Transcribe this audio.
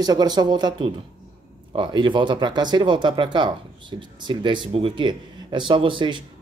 Isso agora é só voltar tudo. Ó, ele volta pra cá. Se ele voltar pra cá, ó, se ele der esse bug aqui, é só vocês.